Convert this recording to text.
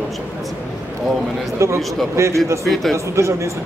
Čepica. O ovome ne znam ništa, pa da su državne institucije.